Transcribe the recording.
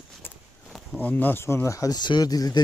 Ondan sonra hadi sığır dili de.